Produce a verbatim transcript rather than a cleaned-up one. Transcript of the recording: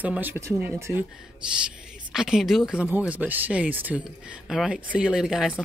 So much for tuning into Shay's. I can't do it because I'm hoarse, but Shay's Tube. All right. See you later, guys.